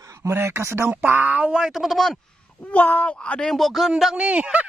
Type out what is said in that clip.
Mereka sedang pawai teman-teman. Wow, ada yang bawa gendang nih.